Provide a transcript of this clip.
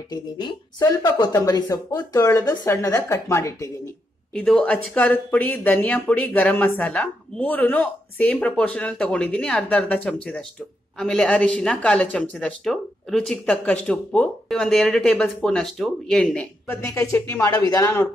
ಇಟ್ಟಿದ್ದೀನಿ. ಸ್ವಲ್ಪ ಕೊತ್ತಂಬರಿ ಸೊಪ್ಪು ತೊಳೆದು ಸಣ್ಣದಾಗಿ ಕಟ್ ಮಾಡಿಟ್ಟಿದ್ದೀನಿ. ಇದು ಅಚ್ಕಾರದ ಪುಡಿ, ಧನಿಯಾ ಪುಡಿ, ಗರಂ ಮಸಾಲ ಮೂರುನು ಸೇಮ್ ಪ್ರಪೋರ್ಷನ್ ಅಲ್ಲಿ ತಗೊಂಡಿದ್ದೀನಿ, ಅರ್ಧ ಅರ್ಧ ಚಮಚದಷ್ಟು. ಆಮೇಲೆ ಅರಿಶಿನ ಕಾಲು ಚಮಚದಷ್ಟು, ರುಚಿಗೆ ತಕ್ಕಷ್ಟು ಉಪ್ಪು, ಒಂದ್ 2 ಟೇಬಲ್ ಸ್ಪೂನ್ ಅಷ್ಟು ಎಣ್ಣೆ. ಬದನೆಕಾಯಿ ಚಟ್ನಿ ಮಾಡೋ ವಿಧಾನ.